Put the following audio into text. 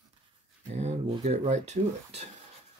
And we'll get right to it.